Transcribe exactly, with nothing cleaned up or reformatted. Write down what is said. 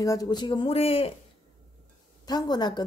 해가지고 지금 물에 담궈 놨거든요.